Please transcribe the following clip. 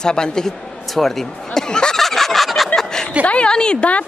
छ भनेदेखि छोडिदिउँ। दाइ अनि दाँत।